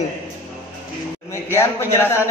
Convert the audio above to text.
Demikian penjelasan.